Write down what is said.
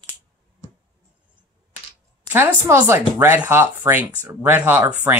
Kind of smells like Red Hot Franks, Red Hot or Franks.